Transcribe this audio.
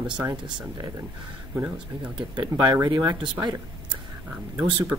A scientist someday, then who knows, maybe I'll get bitten by a radioactive spider. No super.